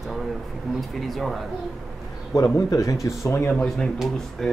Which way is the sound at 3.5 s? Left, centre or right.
Centre.